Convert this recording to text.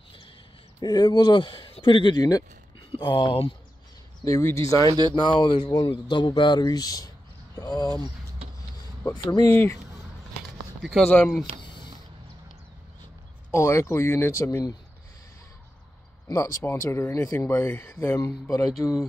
It was a pretty good unit. They redesigned it now. There's one with the double batteries. But for me, because I'm all Echo units, I mean, not sponsored or anything by them, but I do